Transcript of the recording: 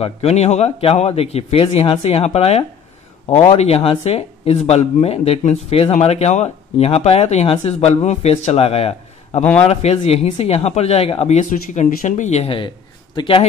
क्यों नहीं होगा, क्या होगा, देखिए फेज यहाँ से यहाँ पर आया और यहाँ से इस बल्ब में, that means phase हमारा क्या होगा, यहाँ पर आया तो यहाँ से इस बल्ब में फेज चला गया। अब हमारा फेज यहीं से यहाँ पर जाएगा। अब ये स्विच की कंडीशन भी ये है, तो क्या है।